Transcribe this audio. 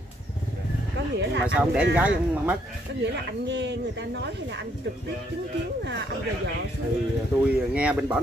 Có nghĩa là mà sao ông để con gái ông mất? Có nghĩa là anh nghe người ta nói hay là anh trực tiếp chứng kiến ông già vợ? Thì tôi nghe bên bển.